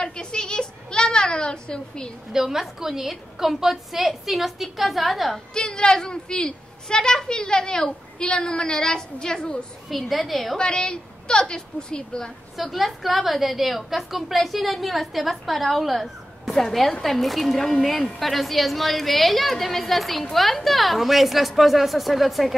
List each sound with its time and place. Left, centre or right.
0.0 s a sound: centre
2.3 s a woman's voice: centre
5.5 s a child's voice: centre
9.8 s a woman's voice: centre
10.6 s a child's voice: centre
12.5 s a woman's voice: centre